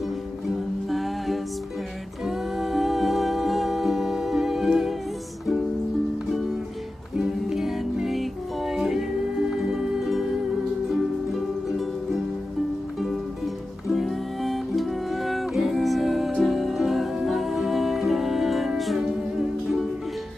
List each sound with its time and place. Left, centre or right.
0.8 s music: centre
7.2 s music: centre
13.8 s music: centre